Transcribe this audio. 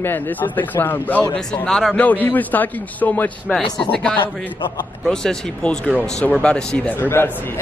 Man. This is the clown, bro. No, this is not our main man. No, he was talking so much smack. This is the guy over here. Bro says he pulls girls, so we're about to see that. We're about to see.